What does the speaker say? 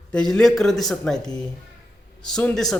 त्याची लेकरं दिसत नाही, ती सून दिसत.